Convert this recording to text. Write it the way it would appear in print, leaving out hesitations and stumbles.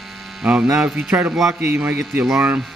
Now, if you try to block it, you might get the alarm.